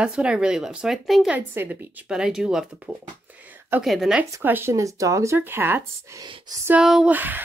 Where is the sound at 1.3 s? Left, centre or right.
Right.